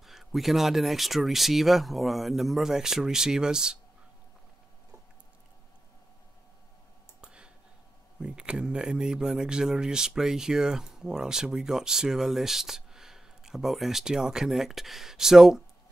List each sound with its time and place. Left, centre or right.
0.0 s speech: centre
7.2 s a sound: centre
8.2 s speech: centre